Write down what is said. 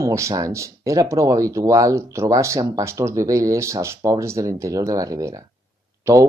Molts anys era prou habitual trobar-se amb pastors d'ovelles als pobles de l'interior de la Ribera. Tou.